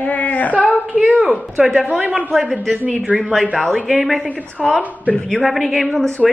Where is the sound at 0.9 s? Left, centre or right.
Right.